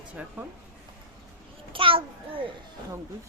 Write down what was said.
এখন? টক দই।